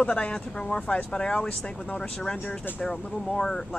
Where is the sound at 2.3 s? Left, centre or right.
Left.